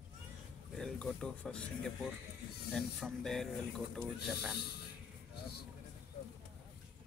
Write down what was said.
We'll go to first Singapore, then from there we'll go to Japan.